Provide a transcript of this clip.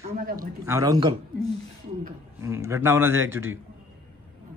हाम्रो अङ्कल भेट्न आउन थियो एकचोटि।